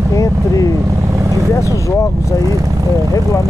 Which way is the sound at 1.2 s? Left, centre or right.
Right.